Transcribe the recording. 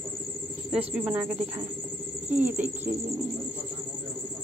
Recipe बना के दिखाएं। ये देखिए ये मेयोनीज।